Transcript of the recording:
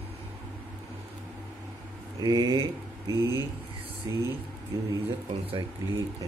APCQ is a concyclic.